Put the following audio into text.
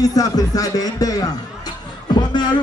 Officer dem deh. But mi a